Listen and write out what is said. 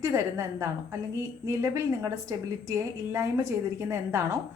തരുന്ന എന്താണോ, അല്ലെങ്കിൽ നിലവിൽ നിങ്ങളുടെ സ്റ്റെബിലിറ്റിയെ ഇല്ലായ്മ ചെയ്തിരിക്കുന്ന എന്താണോ.